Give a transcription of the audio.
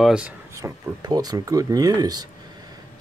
Guys, just want to report some good news.